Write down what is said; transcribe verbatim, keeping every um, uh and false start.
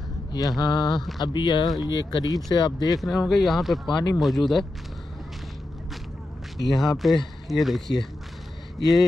यहाँ अभी ये करीब से आप देख रहे होंगे, यहाँ पे पानी मौजूद है। यहाँ पे ये देखिए, ये।